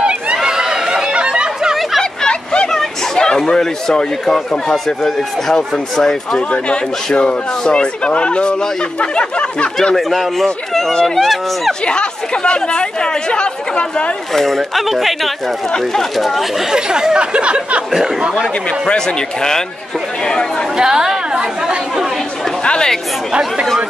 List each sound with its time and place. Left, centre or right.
0.0 s chatter: centre
2.2 s vehicle: left
2.7 s a sound: centre
3.3 s speech: centre
9.9 s speech: centre
11.8 s speech: left
14.3 s speech: centre
16.2 s speech: centre
16.7 s speech: centre
18.9 s speech: centre
20.7 s speech: centre
22.7 s speech: centre